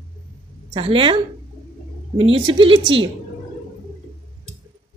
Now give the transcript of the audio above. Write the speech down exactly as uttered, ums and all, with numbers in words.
سهلين؟ Municipality.